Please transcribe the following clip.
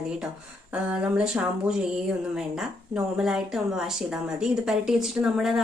കേട്ടോ. നമ്മൾ ഷാമ്പൂ ചെയ്യുകയൊന്നും വേണ്ട, നോർമലായിട്ട് നമ്മൾ വാഷ് ചെയ്താൽ മതി. ഇത് പുരട്ടി വെച്ചിട്ട് നമ്മുടെ